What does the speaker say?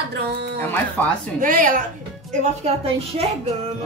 É mais fácil, hein? Ei, eu acho que ela tá enxergando.